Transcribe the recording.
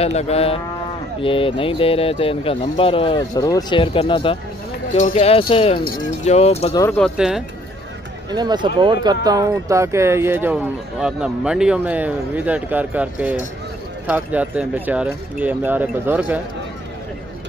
लगाया, ये नहीं दे रहे थे। इनका नंबर ज़रूर शेयर करना था, क्योंकि ऐसे जो बुज़ुर्ग होते हैं इन्हें मैं सपोर्ट करता हूँ, ताकि ये जो अपना मंडियों में विज़िट कर कर के थक जाते हैं बेचारे, ये हमारे बुज़ुर्ग हैं।